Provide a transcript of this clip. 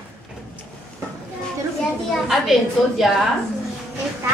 Avento dia.